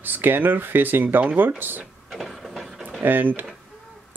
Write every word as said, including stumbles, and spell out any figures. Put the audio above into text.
Scanner facing downwards and